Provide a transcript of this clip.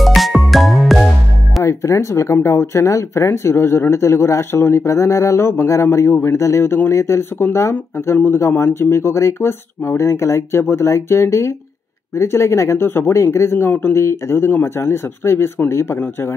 Hi friends, welcome to our channel. Friends, ఈరోజు రెండు తెలుగు రాష్ట్రాల్లోని ప్రధాన నగరాల్లో బంగారం మరియు వెండి ధరలు ఏ విధంగా ఉన్నాయో తెలుసుకుందాం. అంతకన్నా ముందుగా మా నుంచి మీకు ఒక రిక్వెస్ట్, మా వీడియోని ఇంకా లైక్ చేయకపోతే లైక్ చేయండి. మీరు ఇచ్చే లైక్ నాకు ఎంతో సపోర్ట్ ఎంకరేజింగ్గా ఉంటుంది. అదేవిధంగా మా ఛానల్ని సబ్స్క్రైబ్ చేసుకోండి. పక్కన వచ్చే.